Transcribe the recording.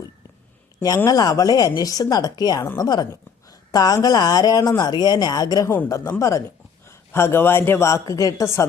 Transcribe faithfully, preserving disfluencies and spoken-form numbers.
ഞങ്ങൾ അവളെ അന്വേഷിച്ച് നടക്കുകയാണെന്ന് പറഞ്ഞു. താങ്കൾ ആരാണെന്നറിയാൻ ആഗ്രഹമുണ്ടെന്നും പറഞ്ഞു. ഭഗവാന്റെ വാക്ക് കേട്ട്.